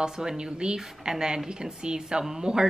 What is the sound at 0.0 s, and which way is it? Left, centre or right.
A woman's voice, right.